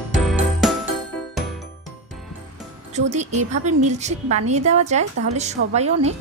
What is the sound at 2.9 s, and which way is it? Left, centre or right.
A woman's voice, centre.